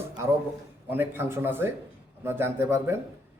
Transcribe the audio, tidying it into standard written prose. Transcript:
আরও অনেক ফাংশন আছে, আপনারা জানতে পারবেন।